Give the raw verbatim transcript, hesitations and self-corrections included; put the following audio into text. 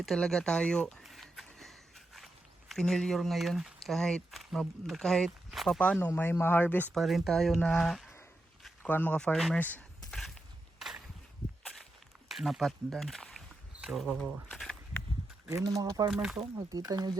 Talaga tayo failure ngayon, kahit kahit papano may ma-harvest pa rin tayo na kuan mga farmers napatdan. So yun ang mga farmers, oh, makita nyo.